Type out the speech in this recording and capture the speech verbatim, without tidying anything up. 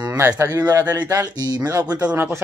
Nada, está aquí viendo la tele y tal, y me he dado cuenta de una cosa.